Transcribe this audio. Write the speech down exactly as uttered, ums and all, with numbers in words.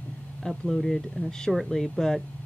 uploaded uh, shortly, but.